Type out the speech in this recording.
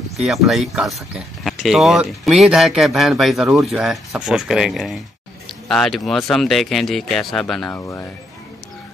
की अप्लाई कर सकें। तो उम्मीद है कि बहन भाई ज़रूर जो है सपोर्ट करेंगे। आज मौसम देखें जी कैसा बना हुआ है।